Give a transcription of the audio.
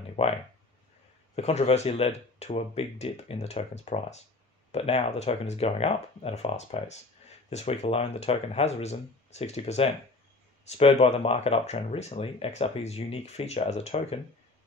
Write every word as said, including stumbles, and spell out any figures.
Way. The controversy led to a big dip in the token's price. But now the token is going up at a fast pace. This week alone, the token has risen sixty percent. Spurred by the market uptrend recently, X R P's unique feature as a token,